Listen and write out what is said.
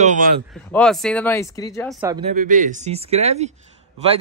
Mano. Ó, se ainda não é inscrito, já sabe, né, bebê? Se inscreve, vai.